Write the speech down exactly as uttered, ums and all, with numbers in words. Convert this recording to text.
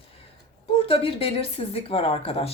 Burada bir belirsizlik var arkadaşlar.